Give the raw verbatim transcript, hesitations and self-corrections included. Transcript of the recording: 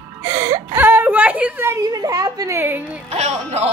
Uh, why is that even happening? I don't know.